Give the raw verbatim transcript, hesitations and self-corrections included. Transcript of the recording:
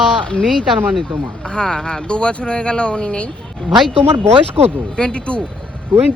নেই তার মানে তোমার? হ্যাঁ হ্যাঁ, দু বছর হয়ে গেল উনি নেই। ভাই, তোমার বয়স কত? Twenty two. Twenty.